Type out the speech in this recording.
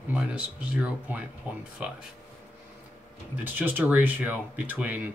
minus 0.15. It's just a ratio between